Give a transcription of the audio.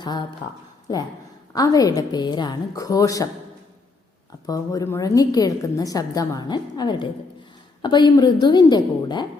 ഭ അല്ലേ? അവയുടെ പേരാണ് ഘോഷം. അപ്പോൾ ഒരു മുഴങ്ങിക്കേൾക്കുന്ന ശബ്ദമാണ് അവരുടേത്. അപ്പോൾ ഈ മൃദുവിന്റെ കൂടെ